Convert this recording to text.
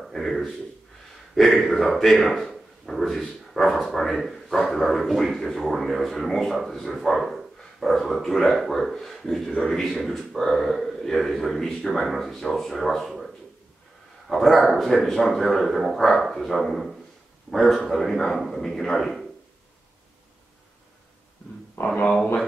Enne Kristust. Perikles Ateenas, nagu siis rahvas pani kahte tarvi kuulid, kes urni ja see oli mustad ja siis olid valged. Pärast vaadati üle, kui ühtedes oli 51 ja teised oli 50, no siis see otsus oli vastu võetud. Aga praegu see, mis on, see ei ole demokraatia, see on, ma ei oska talle nime anda, mingi nali. Aga ometi.